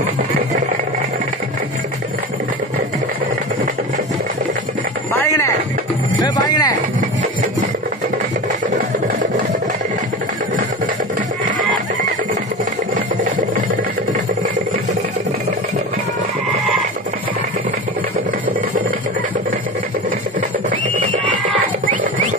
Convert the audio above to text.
பாருங்கண்ணே, பாருங்கண்ணே.